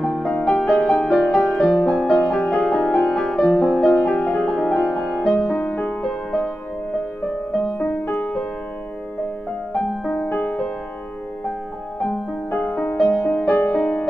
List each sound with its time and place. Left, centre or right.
0.0 s music: centre
7.7 s music: left
8.2 s music: centre
9.8 s music: centre
10.1 s music: left
12.0 s music: centre
13.5 s music: left